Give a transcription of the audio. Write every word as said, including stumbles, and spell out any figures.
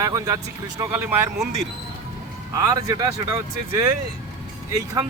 এখন যাচ্ছি কৃষ্ণকালী মায়ের মন্দির। আর যেটা সেটা হচ্ছে যে এইখান।